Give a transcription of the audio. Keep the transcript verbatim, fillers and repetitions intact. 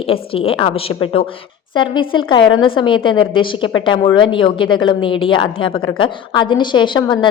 S T A ആവശ്യപ്പെട്ടു. സർവീസിൽ കയറുന്ന സമയത്ത് നിർദ്ദേശിക്കപ്പെട്ട മുഴുവൻ യോഗ്യതകളും നേടിയ അധ്യാപകർക്ക് അതിനുശേഷം വന്ന.